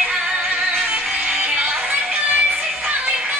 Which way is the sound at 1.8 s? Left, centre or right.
Right.